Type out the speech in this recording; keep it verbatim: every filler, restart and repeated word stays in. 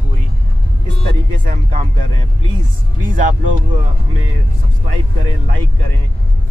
पूरी। इस तरीके से हम काम कर रहे हैं। प्लीज़ प्लीज़ आप लोग हमें सब्सक्राइब करें, लाइक करें।